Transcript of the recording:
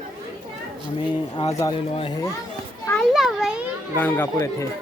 आम्ही आज आलेलो आहे गाणगापूर येथे.